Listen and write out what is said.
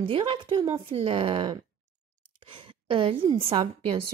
Directement في النساء bien sûr.